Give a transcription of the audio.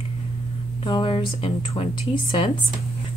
$20.